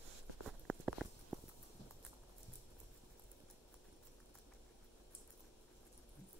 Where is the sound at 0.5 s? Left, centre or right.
Centre.